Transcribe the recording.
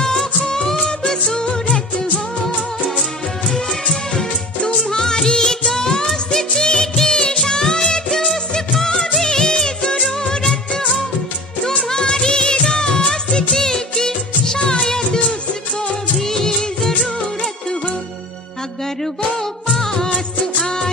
खूबसूरत हो। तुम्हारी दोस्ती की शायद उसको भी जरूरत हो, तुम्हारी दोस्ती की शायद उसको भी जरूरत हो। अगर वो पास आए।